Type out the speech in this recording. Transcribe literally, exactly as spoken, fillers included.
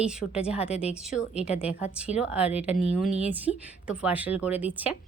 এই স্যুটটা যে হাতে দেখছো, এটা দেখাচ্ছিল আর এটা নিয়েও নিয়েছি, তো পার্সেল করে দিচ্ছে।